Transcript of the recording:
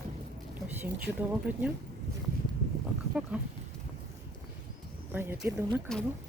Усім чудового дня. Пока-пока. А я піду на каву.